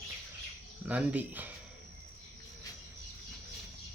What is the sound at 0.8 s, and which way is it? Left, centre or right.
Speech, centre.